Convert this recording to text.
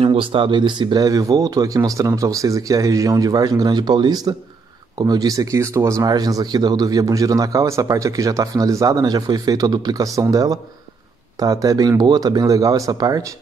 Tenham gostado aí desse breve voo. Tô aqui mostrando para vocês aqui a região de Vargem Grande Paulista. Como eu disse aqui, estou às margens aqui da rodovia Bunjiro Nakao. Essa parte aqui já está finalizada, né? Já foi feita a duplicação dela. Tá até bem boa, tá bem legal essa parte.